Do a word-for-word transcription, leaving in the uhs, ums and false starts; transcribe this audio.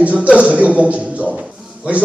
是二十六公顷走。回收。